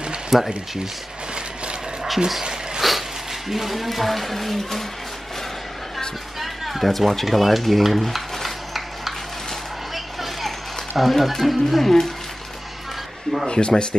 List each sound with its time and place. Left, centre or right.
0.3 s speech: centre
2.1 s speech: centre
2.8 s a sound: centre
3.4 s speech: centre
6.4 s a sound: centre
6.9 s speech: centre
9.9 s vehicle: centre
11.0 s speech: centre
13.5 s speech: left